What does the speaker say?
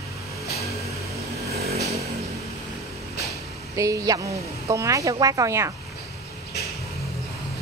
Đi vòng con máy cho các bác coi nha.